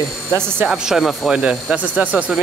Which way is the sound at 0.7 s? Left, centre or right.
Centre.